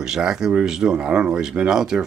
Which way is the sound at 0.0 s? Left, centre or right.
Centre.